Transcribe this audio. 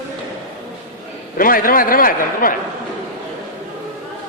Тримай, тримай, тримай, там, тримай.